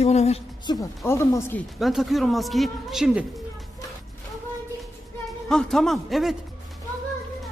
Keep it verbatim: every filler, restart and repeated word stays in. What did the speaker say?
Bana ver. Süper. Aldım maskeyi. Ben takıyorum maskeyi. Şimdi. Ha tamam, evet.